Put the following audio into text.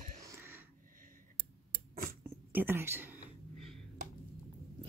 Get that out.